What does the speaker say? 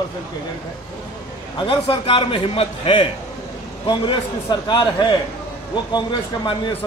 के एजेंट है। अगर सरकार में हिम्मत है, कांग्रेस की सरकार है, वो कांग्रेस के माननीय।